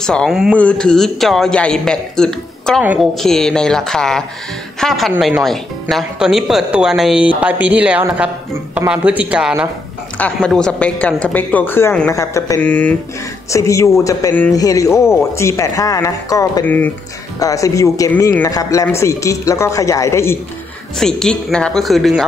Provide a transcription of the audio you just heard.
2 มือถือจอใหญ่แบตอึดกล้องโอเคในราคา 5,000 หน่อยๆนะ ตัวนี้เปิดตัวในปลายปีที่แล้วนะครับ ประมาณพฤศจิกานะ อ่ะ มาดูสเปคกัน สเปคตัวเครื่องนะครับ จะเป็น CPU จะเป็น Helio G85 นะ ก็เป็นCPU Gaming นะครับ RAM 4 กิกแล้วก็ขยายได้อีก 4 กิกนะครับ ก็คือดึงเอา